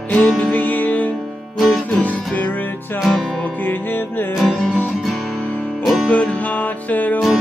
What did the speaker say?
End the year with the spirit of forgiveness. Open hearts and open.